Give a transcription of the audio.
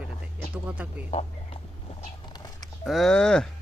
করে দেয় এত কথা কইয়ে।